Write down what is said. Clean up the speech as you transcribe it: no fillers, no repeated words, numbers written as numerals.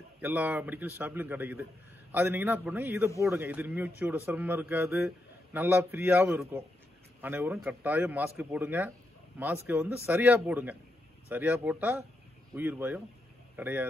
எல்லா மெடிக்கல் ஷாப்லையும் கிடைக்குது. அது நீங்கள் என்ன பண்ணுங்க, இதை போடுங்க. இது மூச்சோட சிரமம் இருக்காது, நல்லா ஃப்ரீயாகவும் இருக்கும். அனைவரும் கட்டாயம் மாஸ்க்கு போடுங்க. மாஸ்க்கை வந்து சரியாக போடுங்க. சரியாக போட்டால் உயிர் பயம் கிடையாது.